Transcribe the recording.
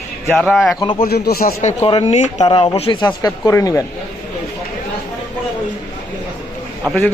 যারা এখনো পর্যন্ত সাবস্ক্রাইব করেননি তারা অবশ্যই সাবস্ক্রাইব করে নেবেন। আপনি যদি